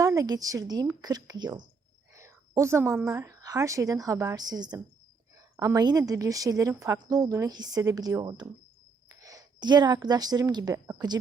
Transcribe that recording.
Geçirdiğim 40 yıl. O zamanlar her şeyden habersizdim. Ama yine de bir şeylerin farklı olduğunu hissedebiliyordum. Diğer arkadaşlarım gibi akıcı.